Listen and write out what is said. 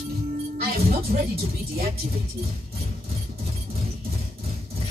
I am not ready to be deactivated.